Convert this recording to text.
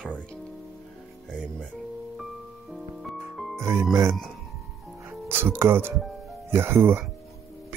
Pray. Amen. Amen. To God, Yahuwah.